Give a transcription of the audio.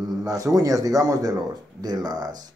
Las uñas, digamos, de las.